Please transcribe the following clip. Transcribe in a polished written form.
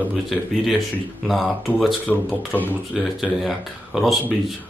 Potrebujete vyriešiť, na tú vec, ktorú potrebujete nejak rozbiť.